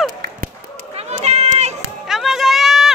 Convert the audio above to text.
Come on guys. Come on, Gaya.